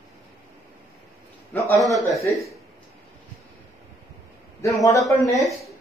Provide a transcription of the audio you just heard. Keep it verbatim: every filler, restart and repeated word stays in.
Now another passage. Then what happened next?